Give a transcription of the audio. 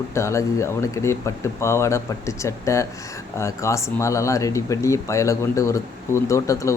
அழகு அவனுக்கிடையே பட்டு பாவாடை, பட்டு சட்டை, காசு மாலைலாம் ரெடி பண்ணி பயலை கொண்டு ஒரு பூந்தோட்டத்தில்.